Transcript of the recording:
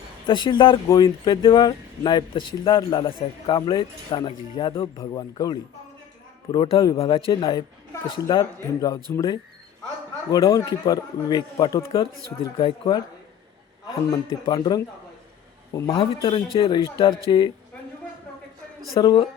तहसीलदार गोविंद पेद्देवाड, नायब तहसीलदार लालासाहेब कांबळे, तानाजी यादव, भगवान गवळी, पुरवठा विभागाचे नायब तहसीलदार भीमराव झुमडे, गोडाऊन कीपर विवेक पाटोदकर, सुधीर गायकवाड, हनुमंते पांडुरंग व महावितरणचे रजिस्ट्रारचे सर्व.